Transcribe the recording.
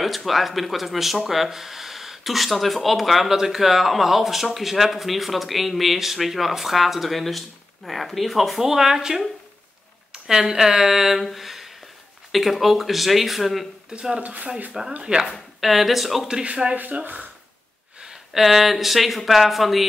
Ik wil eigenlijk binnenkort even mijn sokken toestand even opruimen. Dat ik allemaal halve sokjes heb. Of in ieder geval dat ik één mis. Weet je wel, of gaten erin. Dus nou ja, ik heb in ieder geval een voorraadje. En ik heb ook 7. Dit waren toch 5 paar? Ja. Dit is ook 3,50. En 7 paar van die.